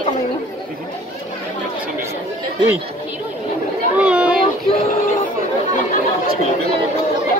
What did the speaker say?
Uy.